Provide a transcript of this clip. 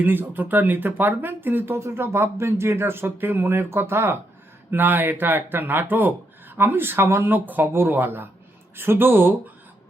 যিনি যতটা নিতে পারবেন তিনি ততটা ভাববেন যে এটা সত্যি মনের কথা না এটা একটা নাটক। আমি সামান্য খবরওয়ালা, শুধু।